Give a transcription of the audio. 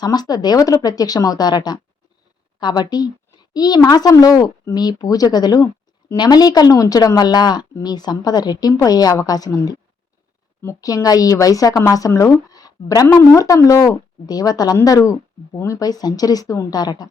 సమస్త దేవతలు ప్రత్యక్షమవుతారట. కాబట్టి ఈ మాసంలో మీ పూజ గదిలో నెమలీకలను ఉంచడం వల్ల మీ సంపద రెట్టింపు అయ్యే అవకాశం ఉంది. ముఖ్యంగా ఈ వైశాఖ మాసంలో బ్రహ్మ ముహూర్తంలో దేవతలందరూ భూమిపై సంచరిస్తూ ఉంటారట.